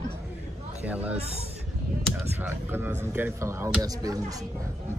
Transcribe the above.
Que elas falam, quando elas não querem falar algo, elas perguntam assim.